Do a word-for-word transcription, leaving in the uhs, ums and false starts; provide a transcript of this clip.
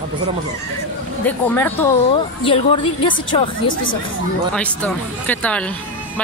De comer todo y el Gordi le has hecho ají, esto es ají. Ahí está, ¿qué tal?